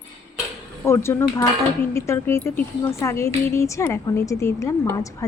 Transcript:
ওর জন্য ভাত আর ভেন্ডির তরকারি তো টিফিন বক্স আগেই দিয়ে দিয়েছি, আর এখন এই যে দিয়ে দিলাম মাছ ভাজা।